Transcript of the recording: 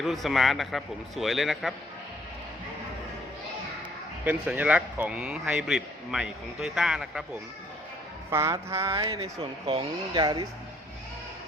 รุ่น Smart นะครับผมสวยเลยนะครับ เป็นสัญลักษณ์ของไฮบริดใหม่ของโตโยต้านะครับผม ฝาท้ายในส่วนของยาริส